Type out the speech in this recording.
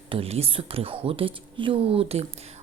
До лісу приходять люди.